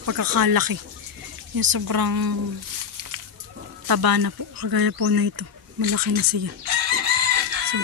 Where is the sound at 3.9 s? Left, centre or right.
Right.